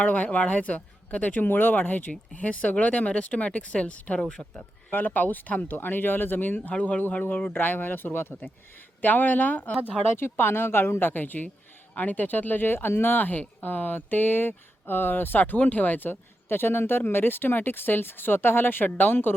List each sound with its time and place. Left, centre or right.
0.0 s speech: left
4.9 s speech: left
6.7 s speech: left
7.3 s speech: left
10.2 s speech: left